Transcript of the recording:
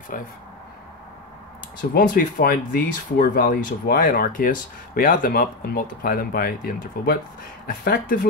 5. So once we've found these four values of y in our case, we add them up and multiply them by the interval width. Effectively,